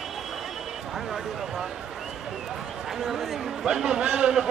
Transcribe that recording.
வண்டி மேல.